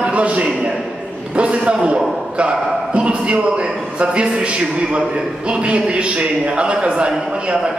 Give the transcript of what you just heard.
Предложение. После того, как будут сделаны соответствующие выводы, будут приняты решения о наказании, либо не о наказании.